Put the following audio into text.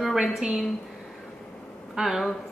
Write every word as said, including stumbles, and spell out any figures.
We're renting, I don't know,